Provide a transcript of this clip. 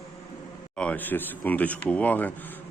А, ще секундочку уваги.